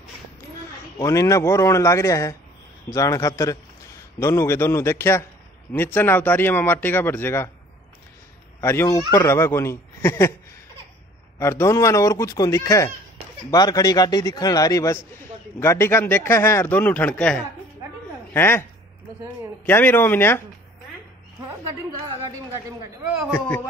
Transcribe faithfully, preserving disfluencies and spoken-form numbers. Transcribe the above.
और इन्ना वो रोने लग रहा है जान खातर। दोनों के दोनों देखा नीचे ना उतारी है माटी का भर जाएगा और यो ऊपर रवा कोनी। और दोनों ने और कुछ कौन दिखा है, बाहर खड़ी गाड़ी दिखने ला रही, बस गाड़ी का देखा है और दोनों ठनके है। हैं क्या भी रो मिन्या? गाड़ी में गाड़ी में गाड़ी में गाड़ी। ओहो।